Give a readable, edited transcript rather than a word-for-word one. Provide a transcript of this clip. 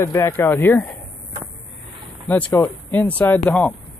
Head back out here. Let's go inside the home.